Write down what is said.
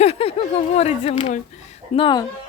Говорить зі мною. На.